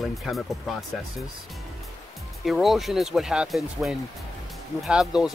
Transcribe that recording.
And chemical processes. Erosion is what happens when you have those